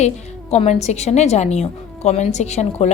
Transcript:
Comment সেকশানে জানিও। Comment section খোলা।